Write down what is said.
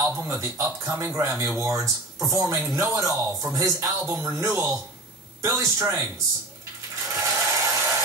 Album at the upcoming Grammy Awards, performing Know It All from his album Renewal, Billy Strings.